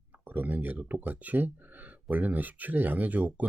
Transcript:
그러면 얘도 똑같이 원래는 17의 양의 제곱근.